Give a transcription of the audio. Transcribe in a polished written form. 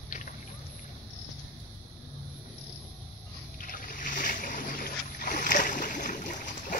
(no speech)